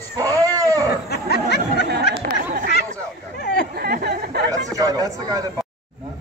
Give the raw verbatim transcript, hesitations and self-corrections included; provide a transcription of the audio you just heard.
Fire! Goes out, guys. That's the guy. That's the guy that.